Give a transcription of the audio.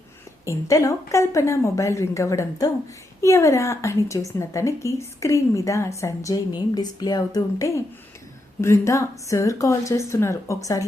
ఇంతలో కల్పన mobile ring అవ్వడంతో ఎవరా అని చూసిన తనకి స్క్రీన్ మీద సంజయ్ నేమ్ డిస్ప్లే అవుతూ ఉంటే, బృందా, సార్ కాల్ చేస్తున్నారు, ఒకసారి.